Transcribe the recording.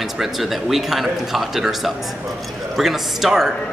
Spritzer that we kind of concocted ourselves. We're gonna start